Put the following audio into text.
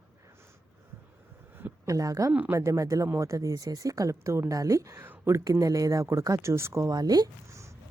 ఇలాగా మధ్య మధ్యలో మూత తీసేసి కలుపుతూ ఉండాలి. ఉడికిందా లేదా కూడా చూసుకోవాలి.